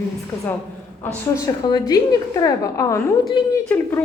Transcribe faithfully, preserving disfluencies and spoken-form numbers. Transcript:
Він сказав: "А що ще холодильник треба? А, ну удлинитель".